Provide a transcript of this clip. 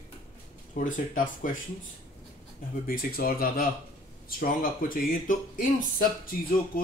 थोड़े से tough questions, यहाँ पे बेसिक्स और ज़्यादा स्ट्रॉन्ग आपको चाहिए। तो इन सब चीज़ों को।